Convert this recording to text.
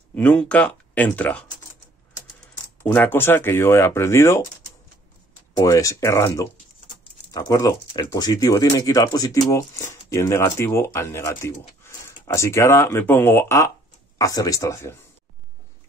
Nunca entra. Una cosa que yo he aprendido, pues errando. ¿De acuerdo? El positivo tiene que ir al positivo y el negativo al negativo. Así que ahora me pongo a hacer la instalación.